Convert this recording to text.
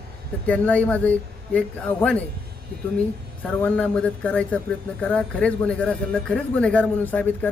तर त्यांनाही माझं एक एक आव्हान आहे की तुम्ही सर्वांना मदत करायचा प्रयत्न करा. खरेच गुन्हेगार असेल ना, खरेच गुन्हेगार म्हणून साबित करा.